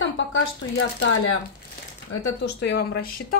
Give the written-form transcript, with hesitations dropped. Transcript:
Там пока что я Таля, это то, что я вам рассчитала.